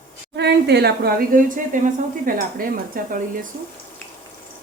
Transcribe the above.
Friend, તેલ આપણું આવી ગયું છે. તેમાં સૌથી પહેલાં આપણે મરચાં તળી લેશું.